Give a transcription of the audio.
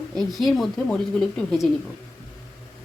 এই ঘিয়ের মধ্যে মরিচগুলো একটু ভেজে নিব।